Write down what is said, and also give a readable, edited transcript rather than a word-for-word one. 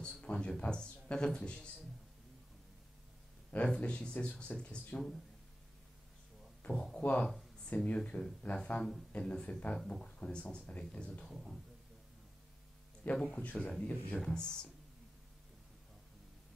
Ce point, je passe, mais réfléchissez. Réfléchissez sur cette question. Pourquoi c'est mieux que la femme, elle ne fait pas beaucoup de connaissances avec les autres hommes? Il y a beaucoup de choses à dire, je passe.